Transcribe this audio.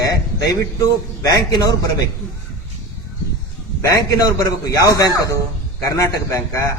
ದಯವಿಟ್ಟು ಬ್ಯಾಂಕಿನವ್ರು ಬರಬೇಕು, ಬ್ಯಾಂಕಿನವ್ರು ಬರಬೇಕು. ಯಾವ ಬ್ಯಾಂಕ್ ಅದು? ಕರ್ನಾಟಕ ಬ್ಯಾಂಕ?